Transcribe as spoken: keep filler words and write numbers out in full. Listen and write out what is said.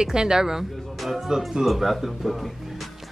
They cleaned our room. That's, that's to the bathroom.